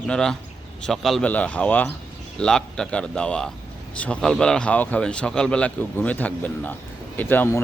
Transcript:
আপনারা সকালবেলার হাওয়া লাখ টাকার দাওয়া। সকালবেলার হাওয়া খাবেন, সকালবেলা কেউ ঘুমে থাকবেন না, এটা মনে।